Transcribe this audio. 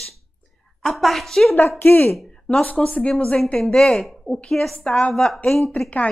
A partir daqui, nós conseguimos entender o que estava entre Caim.